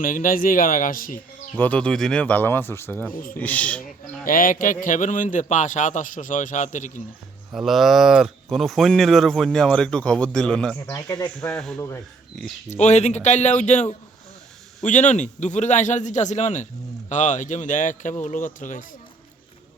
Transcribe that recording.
এখানটায় যে গাড়া গাছি। গত 2 দিনে ভালো মাছ উঠছে কেন? ইস। এক এক খেপের মধ্যে 5, 7, 800, 6, 7 এর কিনে। হালার কোনো ফোন ঘরে ফোন নিয়ে আমার একটু খবর দিল না। ইস। ও সেদিনকে কাইলা ওই যেন নি দুপুরে যে আইসা যে আসছিল মানে, হ্যাঁ, এই যে আমি দেখ খেপে হলো কত গাইস।